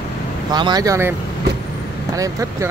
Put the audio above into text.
Thoải mái cho anh em. Anh em thích cho.